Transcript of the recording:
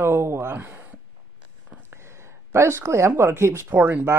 So, basically, I'm going to keep supporting